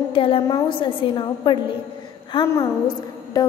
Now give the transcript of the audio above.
त्याला माऊस असे नाव पडले. हा माऊस डॉ.